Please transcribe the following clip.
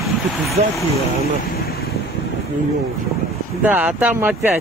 Тут Закия, она от нее уже дальше. Да, а там опять.